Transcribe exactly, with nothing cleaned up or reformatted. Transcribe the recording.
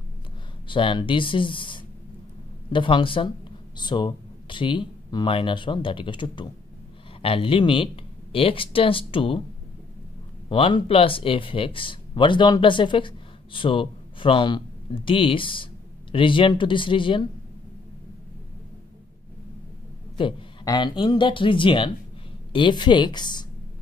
So and this is the function, so three minus one, that equals to two, and limit x tends to one plus fx. What is the one plus fx? So from this region to this region, okay, and in that region fx.